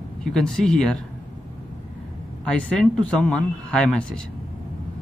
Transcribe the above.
You can see here I sent to someone hi message.